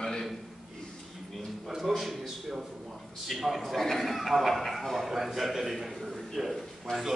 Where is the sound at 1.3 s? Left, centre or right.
Centre.